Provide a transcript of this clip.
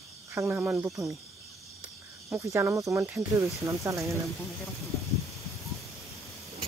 Khakna hamani buphangni. Mukhui chana muchungmani thentwrwi bai swnam chalainani.